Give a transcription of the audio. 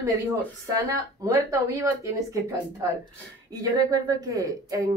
Me dijo: "Sana, muerta o viva, tienes que cantar". Y yo recuerdo que en